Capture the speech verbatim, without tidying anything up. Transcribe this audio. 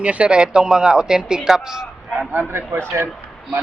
Nyo sir, etong mga authentic cups. one hundred percent.